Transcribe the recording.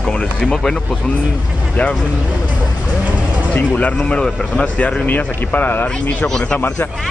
Como les decimos, bueno, pues un singular número de personas ya reunidas aquí para dar inicio con esta marcha.